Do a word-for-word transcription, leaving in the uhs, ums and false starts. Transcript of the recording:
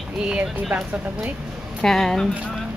היא, היא בארצות הברית? כן.